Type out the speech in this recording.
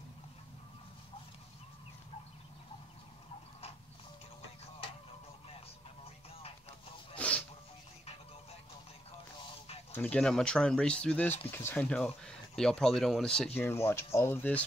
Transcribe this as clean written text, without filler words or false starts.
And again, I'm going to try and race through this because I know that y'all probably don't want to sit here and watch all of this.